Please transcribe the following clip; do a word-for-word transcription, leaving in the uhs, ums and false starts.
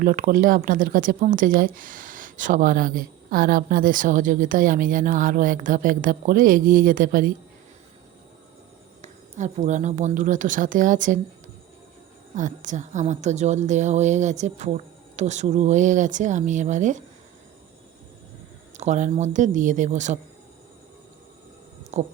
Upload করলে আপনাদের কাছে পৌঁছে যায় সবার আগে। আর আপনাদের সহযোগিতায় আমি যেন আরও এক ধাপ এক ধাপ করে এগিয়ে যেতে পারি। আর পুরানো বন্ধুরা তো সাথে আছেন। আচ্ছা, আমার তো জল দেওয়া হয়ে গেছে, ফোট তো শুরু হয়ে গেছে। আমি এবারে কড়ার মধ্যে দিয়ে দেব সব।